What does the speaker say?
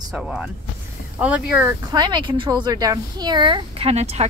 So on. All of your climate controls are down here, kind of tucked.